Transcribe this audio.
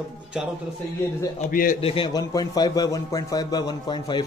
चारों तरफ से ये जैसे अब ये देखें 1.5 बाय 1.5 बाय 1.5।